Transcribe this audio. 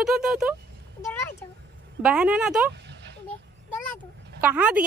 दो, दो, दो। बहन है ना, दो। कहाँ दिया?